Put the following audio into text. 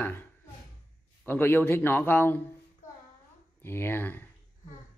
Con có yêu thích nó không? Có. Yeah.